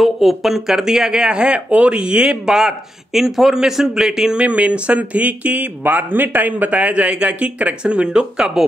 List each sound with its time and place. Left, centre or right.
0.0 s speech: centre
4.4 s speech: right